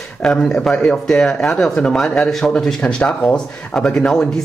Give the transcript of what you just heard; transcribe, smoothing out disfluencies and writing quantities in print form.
Auf der Erde, auf der normalen Erde schaut natürlich kein Stab raus, aber genau in diesem